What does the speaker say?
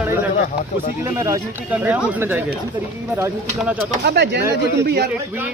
उसी के लिए मैं राजनीति करने आया हूँ, उसी तरीके की मैं राजनीति करना चाहता हूँ। अबे जैना जी तुम भी यार।